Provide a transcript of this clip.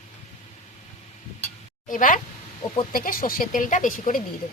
এবার ওপর থেকে সর্ষের তেলটা বেশি করে দিয়ে দেবো।